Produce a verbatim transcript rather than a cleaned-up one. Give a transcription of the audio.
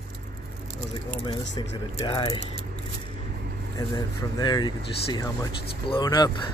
I was like, oh man, this thing's gonna die. And then from there, you can just see how much it's blown up.